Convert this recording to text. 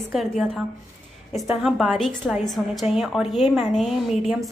कर दिया था। इस तरह बारीक स्लाइस होने चाहिए। और ये मैंने मीडियम।